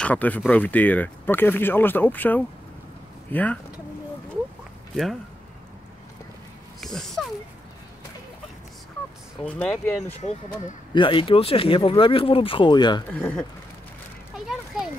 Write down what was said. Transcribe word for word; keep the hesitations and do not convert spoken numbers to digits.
Schat even profiteren. Pak je eventjes alles erop zo? Ja? Ik heb een nieuwe broek. Ja? Zo, een echte schat. Volgens mij heb jij in de school gewonnen. Ja, ik wil het zeggen, je hebt volgens mij heb je gewonnen op school, ja. Heb je daar nog geen?